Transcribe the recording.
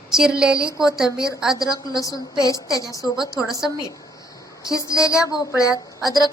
चिरलेली कोथिंबीर, अद्रक लसूण पेस्ट, त्याच्यासोबत थोडंसं मीठ. खिसलेल्या भोपळ्यात अद्रक.